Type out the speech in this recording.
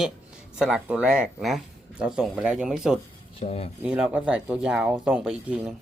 สลักตัวแรกนะ เราส่งไปแล้วยังไม่สุด ใช่ครับ นี่เราก็ใส่ตัวยาวส่งไปอีกทีนึง